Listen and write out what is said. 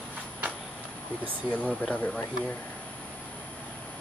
You can see a little bit of it right here.